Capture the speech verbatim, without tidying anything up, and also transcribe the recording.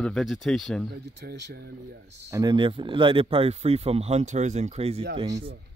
The vegetation. Vegetation, yes. And then they're like they're probably free from hunters and crazy things. Yeah, sure.